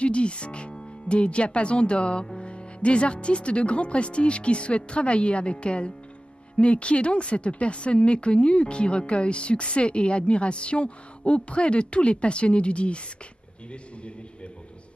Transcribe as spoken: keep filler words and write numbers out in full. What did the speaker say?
Du disque, des diapasons d'or, des artistes de grand prestige qui souhaitent travailler avec elle. Mais qui est donc cette personne méconnue qui recueille succès et admiration auprès de tous les passionnés du disque?